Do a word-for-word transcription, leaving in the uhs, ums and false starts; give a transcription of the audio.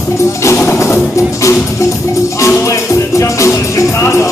All the way from the jungles of Chicago.